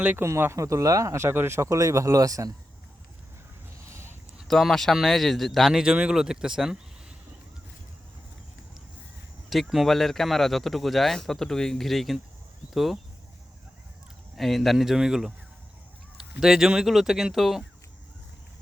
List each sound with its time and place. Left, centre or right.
0.2 s speech: right
3.8 s a sound: right
4.4 s speech: centre
9.5 s speech: centre
14.3 s speech: centre
16.4 s speech: centre